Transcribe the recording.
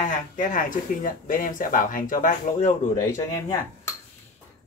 Hàng test hàng trước khi nhận, bên em sẽ bảo hành cho bác lỗi đâu đủ đấy cho anh em nhá.